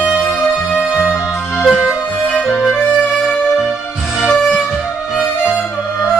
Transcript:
(no speech)